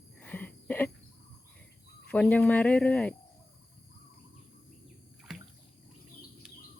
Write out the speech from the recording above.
ฝนยังมาเรื่อยๆ